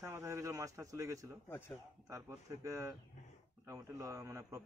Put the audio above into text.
মাথা হয়ে গেছিলো, মাছ টাছ চলে গেছিলো। আচ্ছা। তারপর থেকে মোটামুটি মানে।